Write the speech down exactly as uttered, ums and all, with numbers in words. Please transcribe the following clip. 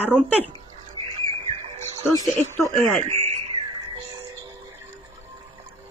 A romper. Entonces esto es ahí.